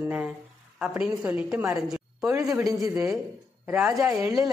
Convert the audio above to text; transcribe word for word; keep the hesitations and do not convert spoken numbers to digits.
என்ன அப்படின்னு சொல்லிட்டு மறைஞ்சு பொழுது விடிஞ்சுது. ராஜா எள்ளுல.